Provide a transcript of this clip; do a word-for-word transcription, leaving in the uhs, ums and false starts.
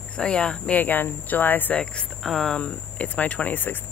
So yeah, me again, July sixth. Um, it's my twenty-sixth.